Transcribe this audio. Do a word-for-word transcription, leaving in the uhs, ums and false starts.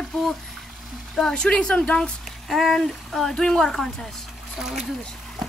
Pool, uh, shooting some dunks, and uh, doing water contests. So let's do this.